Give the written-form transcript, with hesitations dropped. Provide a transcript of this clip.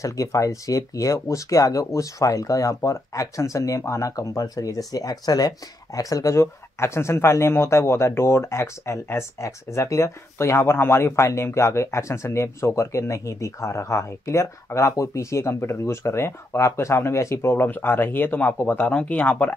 की file save की है उसके आगे उस फाइल का यहाँ पर एक्सटेंशन नेम आना कंपलसरी है। जैसे एक्सेल है, एक्सेल का जो extension file name होता है वो होता है .xlsx, is that clear. तो यहाँ पर हमारी फाइल नेम के आगे extension name show करके नहीं दिखा रहा है, क्लियर। अगर आप कोई PC computer use कर रहे हैं और आपके सामने भी ऐसी प्रॉब्लम्स आ रही है तो मैं आपको बता रहा हूँ कि यहाँ पर